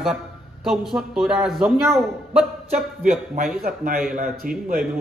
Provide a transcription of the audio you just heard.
Giặt công suất tối đa giống nhau bất chấp việc máy giặt này là 9, 10, 11.